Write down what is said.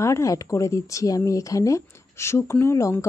আর add করে দিচ্ছি আমি এখানে শুকনো লঙ্কা।